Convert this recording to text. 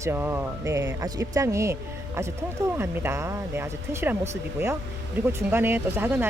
네, 아주 잎장이 아주 통통합니다. 네, 아주 튼실한 모습이고요. 그리고 중간에 또 작은